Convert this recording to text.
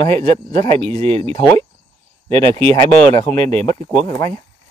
Nó rất rất hay bị thối. Nên là khi hái bơ là không nên để mất cái cuống các bác nhé.